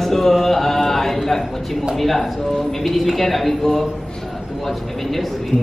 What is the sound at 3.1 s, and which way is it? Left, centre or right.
Speech, centre.